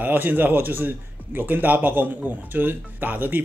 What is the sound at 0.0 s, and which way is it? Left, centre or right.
A man's voice, right.